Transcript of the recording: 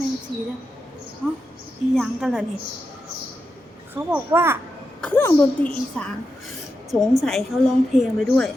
สีแล้ว เอ้าอีหยังกันล่ะนี่ เขาบอกว่าเครื่องดนตรีอีสาน สงสัยเขาร้องเพลงไปด้วย